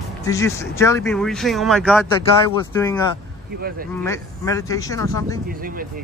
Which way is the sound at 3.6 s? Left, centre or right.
Right.